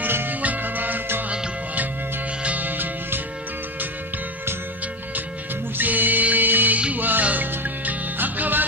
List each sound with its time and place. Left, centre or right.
0.0 s music: right
2.4 s music: right
5.8 s music: right